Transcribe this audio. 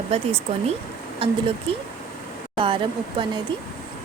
డబ్బా తీసుకొని అందులోకి కారం, ఉప్పు అనేది.